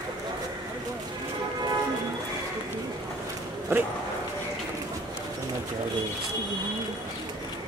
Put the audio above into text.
अरे।